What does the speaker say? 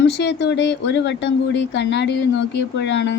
സംശയത്തോടെ ഒരു വട്ടം കൂടി കണ്ണാടിയിൽ നോക്കിയപ്പോഴാണ്.